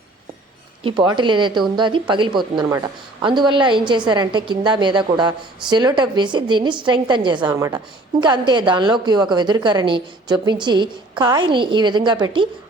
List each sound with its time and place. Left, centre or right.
0.8 s a woman's voice: right